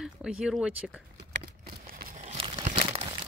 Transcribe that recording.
Огірочок.